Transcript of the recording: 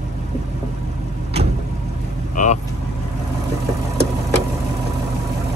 Off.